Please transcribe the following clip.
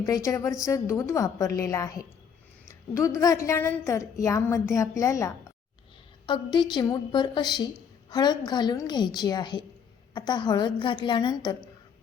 टेम्परेचरवरचं दूध वापरलेलं आहे. दूध घातल्यानंतर यामध्ये आपल्याला अगदी चिमूटभर अशी हळद घालून घ्यायची आहे. आता हळद घातल्यानंतर.